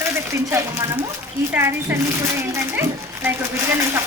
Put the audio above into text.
తెప్పించాము మనము. ఈ శారీస్ అన్ని కూడా ఏంటంటే లైక్ విడిగా నేను.